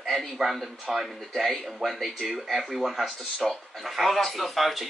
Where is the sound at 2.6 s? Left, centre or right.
Centre.